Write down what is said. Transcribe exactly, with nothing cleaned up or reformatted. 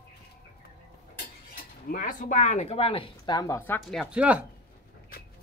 Mã số ba này các bác này, tam bảo sắc đẹp chưa?